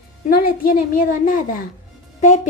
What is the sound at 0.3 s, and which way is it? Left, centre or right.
A woman's voice, left.